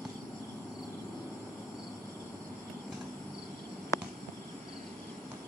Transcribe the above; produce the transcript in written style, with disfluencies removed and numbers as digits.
(no speech)